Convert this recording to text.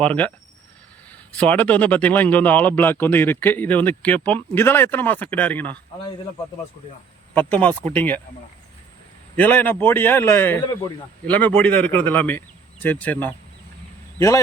பாருங்க. ஸோ அடுத்து வந்து பார்த்தீங்கன்னா இங்கே வந்து ஆலோ பிளாக் வந்து இருக்குது. இது வந்து கேட்போம். இதெல்லாம் எத்தனை மாதம் கிடாரிங்கண்ணா? ஆனால் இதெல்லாம் 10 மாதம் குட்டிண்ணா. 10 மாதம் குட்டிங்க. ஆமாண்ணா. இதெல்லாம் என்ன போடியா இல்லை? எல்லாமே போடிண்ணா. எல்லாமே போடி தான் இருக்கிறது எல்லாமே. சரி சரிண்ணா. இதெல்லாம்.